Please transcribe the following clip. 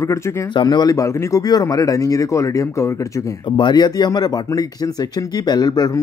कर चुके हैं, सामने वाली बालकनी को भी और हमारे डाइनिंग एरिया को ऑलरेडी हम कवर कर चुके हैं। अब बारी आती है हमारे अपार्टमेंट की किचन सेक्शन की। Parallel platform.